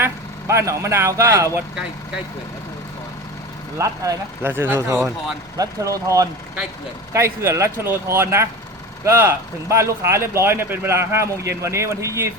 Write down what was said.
บ้านหนองมะนาวก็วัด ใกล้ใกล้เขื่อนรัชโลธร รัดอะไรนะ ราชโลธร รัชโลธร ใกล้เขื่อน ใกล้เขื่อนรัชโลธรนะ ก็ถึงบ้านลูกค้าเรียบร้อยเนี่ยเป็นเวลา5โมงเย็นวันนี้วันที่